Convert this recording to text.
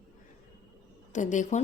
তো দেখুন।